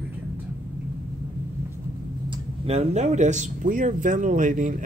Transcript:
Now notice we are ventilating